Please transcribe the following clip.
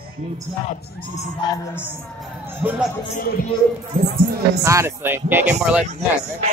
Good job, future survivors. Good luck in the interview. Let's do this. Honestly, can't get more lit than that, right?